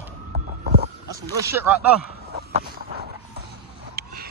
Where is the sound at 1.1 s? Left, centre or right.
Centre.